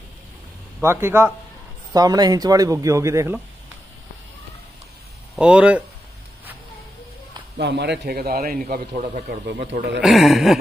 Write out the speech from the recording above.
बाकी का सामने हिंच वाली बुग्गी होगी, देख लो। और हमारे ठेकेदार हैं, इनका भी थोड़ा सा कर दो, मैं थोड़ा सा।